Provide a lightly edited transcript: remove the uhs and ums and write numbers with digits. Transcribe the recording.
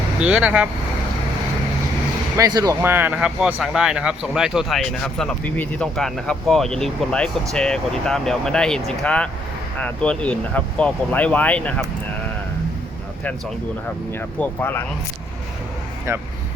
หรือนะครับ ไม่สะดวกมานะครับ ก็สั่งได้นะครับ ส่งได้ทั่วไทยนะครับสำหรับพี่ๆที่ต้องการนะครับ ก็อย่าลืมกดไลค์กดแชร์กดติดตามเดี๋ยวมาได้เห็นสินค้า ตัวอื่นนะครับ ก็กดไลค์ไว้นะครับ แท่น 2U นะครับนี่ครับพวกฝาหลัง ครับ